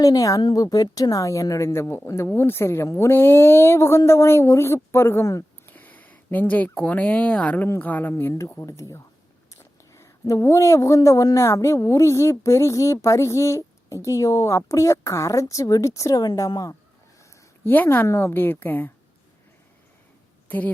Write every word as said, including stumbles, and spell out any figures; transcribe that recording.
அன்பு பெற்று நான் என்னுடைய இந்த இந்த ஊன் சரீரம் ஊனே புகுந்த உனை உருகிப் பருகும் நெஞ்சை கோனே அருளும் காலம் என்று கூடுதியோ. இந்த ஊனே புகுந்த ஒன்றை அப்படியே உருகி பெருகி பருகி ஐயோ அப்படியே கரைச்சி வெடிச்சிட வேண்டாமா? ஏன் நான் அப்படி இருக்கேன் தெரியல.